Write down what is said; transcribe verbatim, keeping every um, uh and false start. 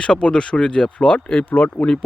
প্রদর্শনীর যে প্লট, এই প্লট উনি।